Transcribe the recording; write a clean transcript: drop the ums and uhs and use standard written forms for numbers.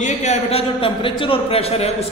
ये क्या है बेटा, जो टेम्परेचर और प्रेशर है।